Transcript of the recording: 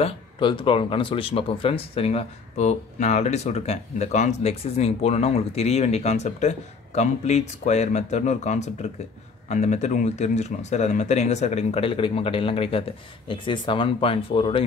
12th ப்ராப்ளம்க்கான solution பார்ப்போம் friends, சரிங்களா? இப்போது நான் ஆல்ரெடி சொல்லியிருக்கேன், இந்த எக்ஸசைஸ் நீங்கள் போகணுன்னா உங்களுக்கு தெரிய வேண்டிய concept complete square மெத்தட்னு ஒரு கான்செப்ட் இருக்குது. அந்த மெத்தட் உங்களுக்கு தெரிஞ்சிருக்கணும். சார் அந்த மெத்தட் எங்கே சார் கிடைக்கும்? கடையில் கிடைக்குமா? கடையிலலாம் கிடைக்காது. எக்ஸசைஸ் 7.4ஓட.